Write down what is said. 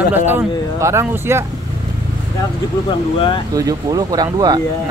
18 tahun. Iya. Sekarang usia? Sekarang 70 kurang 2. 70 kurang 2. Iya.